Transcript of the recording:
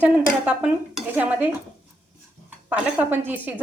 त्यानंतर आता आपण याच्यामध्ये पालक आपण जी.